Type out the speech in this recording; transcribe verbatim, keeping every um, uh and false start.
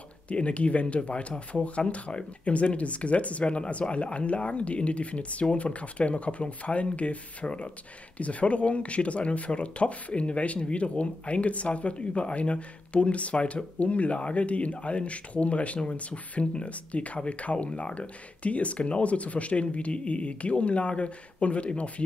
die Energiewende weiter vorantreiben. Im Sinne dieses Gesetzes werden dann also alle Anlagen, die in die Definition von Kraft-Wärme-Kopplung fallen, gefördert. Diese Förderung geschieht aus einem Fördertopf, in welchen wiederum eingezahlt wird über eine bundesweite Umlage, die in allen Stromrechnungen zu finden ist, die K W K-Umlage. Die ist genauso zu verstehen wie die E E G-Umlage und wird eben auf